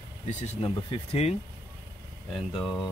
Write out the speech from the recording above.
This is number 15, and